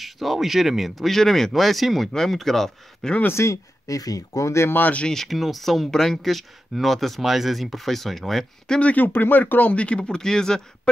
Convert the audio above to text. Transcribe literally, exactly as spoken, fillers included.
Só ligeiramente, ligeiramente. Não é assim muito, não é muito grave. Mas mesmo assim, enfim, quando é margens que não são brancas, nota-se mais as imperfeições, não é? Temos aqui o primeiro cromo de equipa portuguesa.